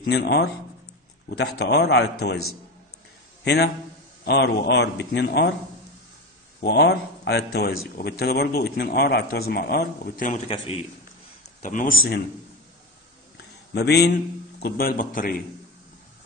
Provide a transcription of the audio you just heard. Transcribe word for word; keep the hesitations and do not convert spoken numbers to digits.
اتنين R وتحت R على التوازي. هنا R و R ب اتنين R و R على التوازي، وبالتالي برضو اتنين R على التوازي مع R، وبالتالي متكافئين. طب نبص هنا ما بين قطبي البطارية.